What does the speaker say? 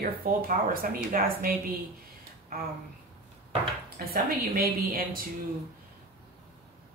Your full power. Some of you guys may be, and some of you may be into